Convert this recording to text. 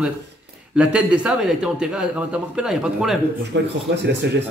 La tête d'Esav, elle a été enterrée à Ramat Marpella, il n'y a pas de problème. Moi, je crois que Chokhmah, c'est la sagesse.